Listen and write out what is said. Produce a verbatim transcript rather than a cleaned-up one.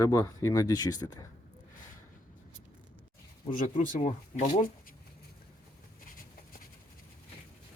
Треба іноді чистити. Отже, трусимо балон.